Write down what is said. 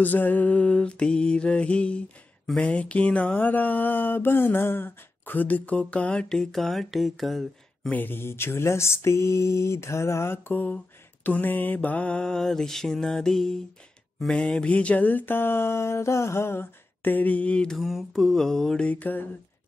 गुजरती रही, मैं किनारा बना खुद को काट काट कर। मेरी झुलसती धरा को तूने बारिश न दी, मैं भी जलता रहा तेरी धूप ओढ़ कर।